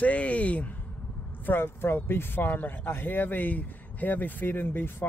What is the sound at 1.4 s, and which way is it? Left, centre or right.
Speech, left.